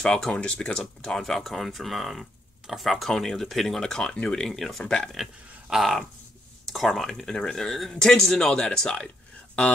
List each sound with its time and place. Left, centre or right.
0.0 s speech: centre
0.3 s speech: left
0.7 s speech: centre
4.8 s speech: centre
5.1 s a sound: centre
6.6 s speech: centre